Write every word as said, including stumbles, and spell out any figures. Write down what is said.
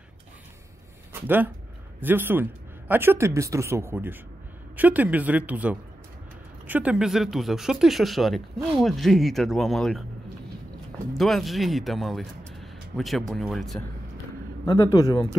Да? Зевсунь, а чё ты без трусов ходишь? Чё ты без ритузов? Чё ты без ритузов? Шо ты, шо шарик? Ну вот джигита два малых. Два джигита малых. Вычабунивальца. Надо тоже вам.